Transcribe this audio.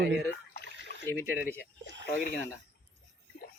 Limited edition. ഇരിക്കുന്നുണ്ടോ?